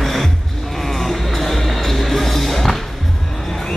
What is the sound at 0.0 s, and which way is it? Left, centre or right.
Music, centre.